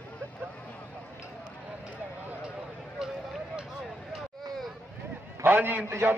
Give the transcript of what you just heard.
हाँ जी, इंतजार।